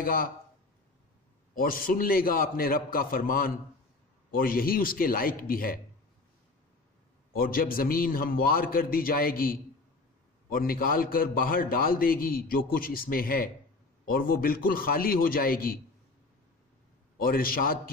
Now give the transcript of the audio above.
और सुन लेगा अपने रब का फरमान, और यही उसके लायक भी है। और जब ज़मीन हमवार कर दी जाएगी और निकाल कर बाहर डाल देगी जो कुछ इसमें है, और वो बिल्कुल खाली हो जाएगी। और इरशाद।